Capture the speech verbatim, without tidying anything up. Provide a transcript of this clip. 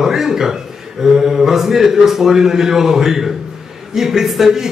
Рынка э, в размере трех с половиной миллионов гривен. И представитель